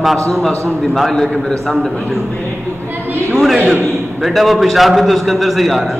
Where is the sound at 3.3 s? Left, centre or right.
Centre.